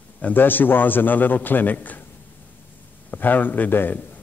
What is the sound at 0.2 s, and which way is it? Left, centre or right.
A man's voice, left.